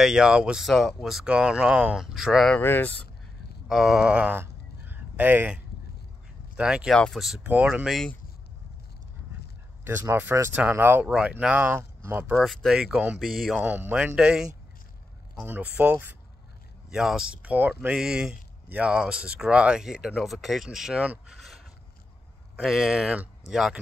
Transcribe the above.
Hey y'all, what's up? What's going on? Travis. Hey, thank y'all for supporting me. This is my first time out right now. My birthday gonna be on Monday, on the 4th. Y'all support me. Y'all subscribe, hit the notification channel, and y'all can.